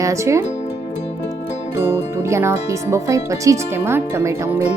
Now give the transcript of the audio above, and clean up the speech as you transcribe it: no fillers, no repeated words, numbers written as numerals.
છે. તો તુરિયાના પીસ બફાય પછી જ તેમાં ટમેટાં ઉમેરી.